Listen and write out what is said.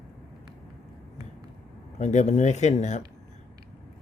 ของเดิมมันไม่ขึ้นนะครับ